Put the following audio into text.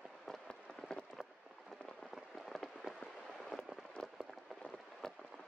(no speech)